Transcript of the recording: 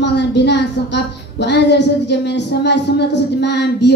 Maqdan binaan sanqaaf. Wa anzala, soo dejiya, min asamaa'i, samada kasoo, maaan, biyo.